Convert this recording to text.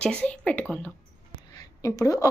చేసి పెట్టుకుందాం. ఇప్పుడు.